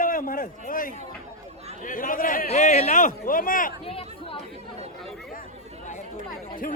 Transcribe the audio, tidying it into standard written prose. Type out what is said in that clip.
महाराज. ए लाव. ओ मा.